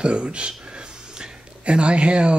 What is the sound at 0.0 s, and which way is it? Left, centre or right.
Speech, right.